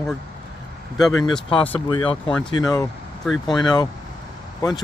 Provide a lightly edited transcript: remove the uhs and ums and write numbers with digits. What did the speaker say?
We're dubbing this possibly El Quarantino 3.0. Bunch